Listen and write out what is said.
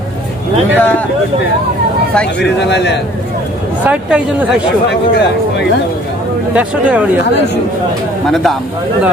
এটা 400। চাইরটা এই জন্য 400। 100 টাকা করিয়া। মানে দাম? দাম।